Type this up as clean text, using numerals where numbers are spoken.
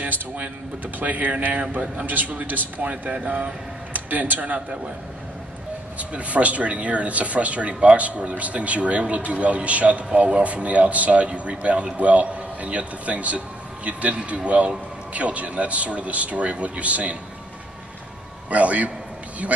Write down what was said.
Chance to win with the play here and there, but I'm just really disappointed that it didn't turn out that way. It's been a frustrating year, and it's a frustrating box score. There's things you were able to do well. You shot the ball well from the outside. You rebounded well, and yet the things that you didn't do well killed you, and that's sort of the story of what you've seen. Well, you